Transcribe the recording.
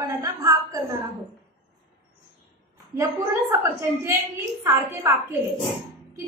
आपण आता भाग करणार आहोत. या पूर्ण सफरचंदचे मी सारखे भाग केले.